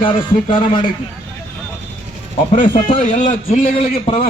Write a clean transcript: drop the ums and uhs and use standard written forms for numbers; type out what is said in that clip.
ಸ್ವೀಕಾರ ಮಾಡೈತಿ. ಒಬ್ಬರೇ ಸ್ವತಃ ಎಲ್ಲ ಜಿಲ್ಲೆಗಳಿಗೆ ಪ್ರವಾಸ.